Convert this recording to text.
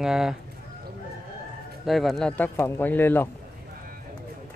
Đây vẫn là tác phẩm của anh Lê Lộc.